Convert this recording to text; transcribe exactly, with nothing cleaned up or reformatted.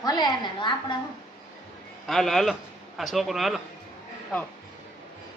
ભલે એને આપણે શું. હાલો હાલો, આ છોકરો, હાલો આવો.